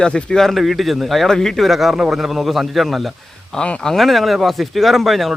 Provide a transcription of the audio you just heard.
ആ സ്വിഫ്റ്റുകാരന്റെ വീട്ടിൽ ചെന്ന് അയാളുടെ വീട്ടിൽ വരെ കാറിന് പറഞ്ഞപ്പോൾ നോക്കും സഞ്ജു ചേട്ടനല്ല. അങ്ങനെ ഞങ്ങൾ ചിലപ്പോൾ ആ സ്വിഫ്റ്റുകാരൻ പോയി ഞങ്ങളോട്.